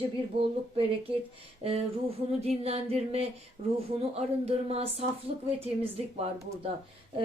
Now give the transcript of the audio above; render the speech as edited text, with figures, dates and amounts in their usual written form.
Bir bolluk, bereket, ruhunu dinlendirme, ruhunu arındırma, saflık ve temizlik var burada.